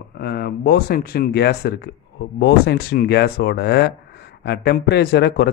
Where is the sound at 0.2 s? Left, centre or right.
Left.